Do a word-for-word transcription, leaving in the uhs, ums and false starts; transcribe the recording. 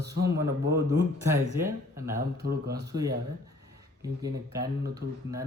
શું મને બહુ દુઃખ થાય છે અને આમ થોડુંક હસવું આવે, કેમ કે એને કાનનું થોડુંક નાનું.